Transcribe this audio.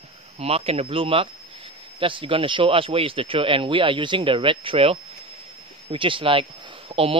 Mark and the blue mark. That's gonna show us where is the trail, and we are using the red trail, which is like almost.